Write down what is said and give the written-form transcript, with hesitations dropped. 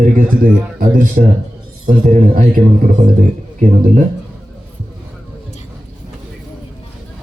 ಗೆತ್ತದು ಅದೃಷ್ಟ ಒಂತೆರನು ಆಯ್ಕೆ ಮನ್ಪುಡು ಪಂಡದು ಕೇನೊಂದುಲ್ಲ.